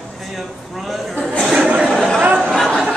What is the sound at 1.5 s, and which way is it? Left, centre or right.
Chatter, centre.